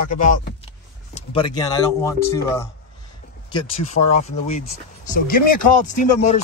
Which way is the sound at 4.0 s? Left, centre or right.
Left.